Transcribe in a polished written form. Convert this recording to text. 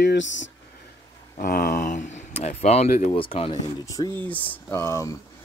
Years. I found it. It was kind of in the trees.